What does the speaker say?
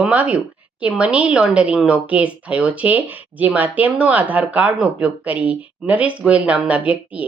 આવ્યું કે money લોન્ડરિંગનો case થયો છે, જેમાં તેમનો આધાર કાર્ડનો ઉપયોગ કરી નરેશ ગોયલ નામના વ્યક્તિએ.